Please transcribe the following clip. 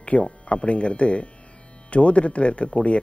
முக்கியம் அப்படிங்கிறது ஜோதிடத்தில் இருக்கக்கூடிய.